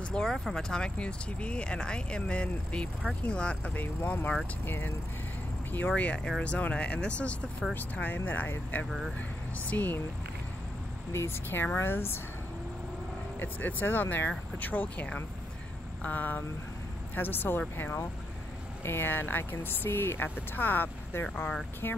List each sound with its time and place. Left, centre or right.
0.0 s speech: centre
3.8 s speech: left
5.9 s speech: centre
11.1 s speech: left
13.4 s speech: left